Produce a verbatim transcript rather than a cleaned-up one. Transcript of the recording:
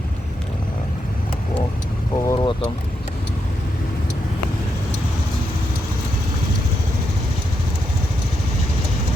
Так, по поворотам.